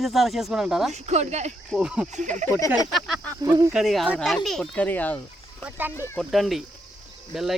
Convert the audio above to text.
చేస్తారా, చేసుకుని అంటారా? కొట్కరి కొట్కరి కాదు, కొట్కరి కాదు, కొట్టండి. కొట్టండి బెల్.